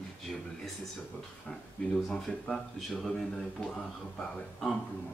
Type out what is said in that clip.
Je vais vous laisser sur votre faim. Mais ne vous en faites pas, je reviendrai pour en reparler amplement.